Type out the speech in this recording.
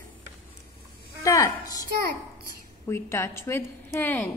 Touch. Touch. We touch with hand.